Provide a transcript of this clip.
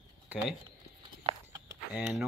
Okay. And